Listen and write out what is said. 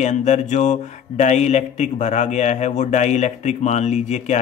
अंदर जो die electric भरा गया है वो डाई इलेक्ट्रिक मान लीजिए क्या।